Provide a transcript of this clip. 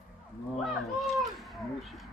No, musisz.